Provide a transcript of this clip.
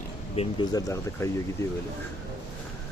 Benim gözler de arada kayıyor gidiyor böyle.